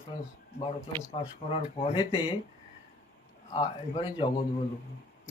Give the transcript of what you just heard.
12 class pass করার পরেতে এবারে জগৎবল্লভপুর।